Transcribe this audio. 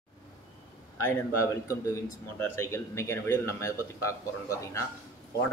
Hi நண்பா, welcome to Wins motor cycle. இன்றைக்கான வீடியோவில் நம்ம எதை பற்றி பார்க்க போகிறோம்னு பார்த்தீங்கன்னா, ஹோண்டா.